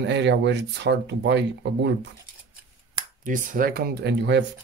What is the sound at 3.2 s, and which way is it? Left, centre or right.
Speech, right.